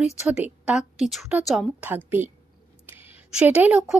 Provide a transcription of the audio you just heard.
পরিচ্ছদে তা কিছুটা চমক থাকবেই। সেটাই লক্ষ্য।